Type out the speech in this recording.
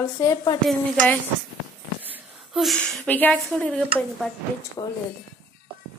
సేపు పట్టింది guys. Peacocks కూడా ఇరిగిపోయింది, పట్టించుకోలేదు.